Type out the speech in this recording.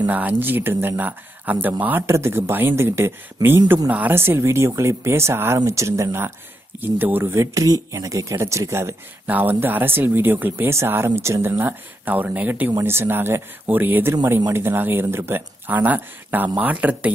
நான் அஞ்சிக்கிட்டு இருந்தேன்னா, அந்த மாற்றத்துக்கு பயந்துக்கிட்டு மீண்டும் நான் அரசியல் வீடியோக்களை பேச ஆரம்பிச்சிருந்தேன்னா இந்த ஒரு வெற்றி எனக்கு கிடைச்சிருக்காது. நான் வந்து அரசியல் வீடியோக்கள் பேச ஆரம்பிச்சிருந்தேன்னா நான் ஒரு நெகட்டிவ் மனுஷனாக, ஒரு எதிர்மறை மனிதனாக இருந்திருப்பேன். ஆனால் நான் மாற்றத்தை